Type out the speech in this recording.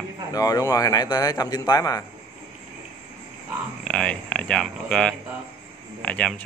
Rồi đúng rồi, hồi nãy tôi thấy 198 mà. Đây 200, ok. 200.